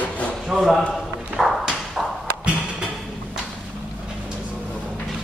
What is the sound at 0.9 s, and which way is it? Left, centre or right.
Clip-clop, centre.